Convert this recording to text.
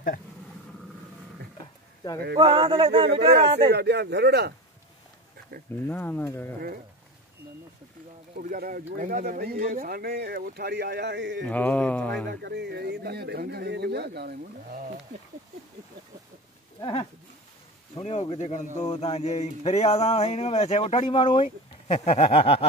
ओ हाँ तो लगता है मीटर आते। ॾियां झरड़ा। ना ना काका। वो बेचारा जोईंदा त भई ये साने उठाड़ी आया है। हाँ। ईंदा करे। सुणियो किथे कण तो तां जे फिरिया था हिन वैसे उठाड़ी माण्हू होई।